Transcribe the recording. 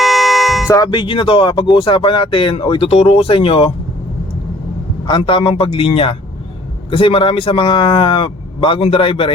Sa video na to, pag-uusapan natin o ituturo ko sa inyo ang tamang paglinya. Kasi marami sa mga bagong driver.